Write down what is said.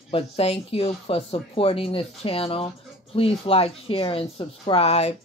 But thank you for supporting this channel. Please like, share, and subscribe.